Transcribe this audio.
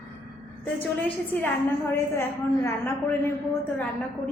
তো চলে এসেছি রান্নাঘরে, তো এখন রান্না করে নেব। তো রান্না করি।